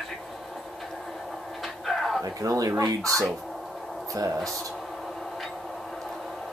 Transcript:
I can only read so fast.